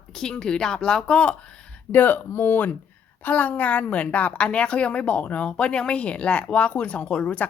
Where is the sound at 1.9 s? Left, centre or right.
Left.